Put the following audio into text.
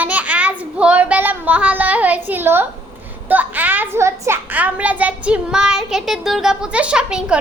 মানে আজ ভোরবেলা মহালয় হয়েছিল, তো আজ হচ্ছে আমরা যাচ্ছি মার্কেটে দুর্গাপূজার শপিং করতে।